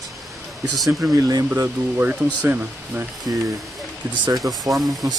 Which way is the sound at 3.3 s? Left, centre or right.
Right.